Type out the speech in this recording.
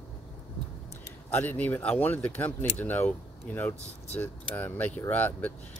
I didn't even, I wanted the company to know, you know, to make it right. But